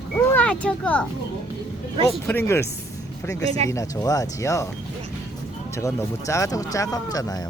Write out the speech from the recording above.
우와, 저거. 어, 프링글스. 프링글스 리나 좋아하지요? 저건 너무 작갑잖아요.